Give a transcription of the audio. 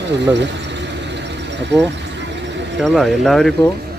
ഉള്ളത്. അപ്പോൾ ഇൻഷാ അല്ലാ എല്ലാവരും ഇപ്പോൾ.